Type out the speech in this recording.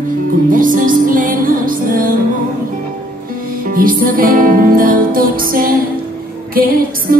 Converses plenes d'amor i sabem del tot cert que ets tu.